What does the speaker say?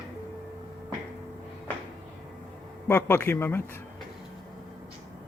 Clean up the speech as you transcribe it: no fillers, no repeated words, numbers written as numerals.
Bak bakayım Mehmet.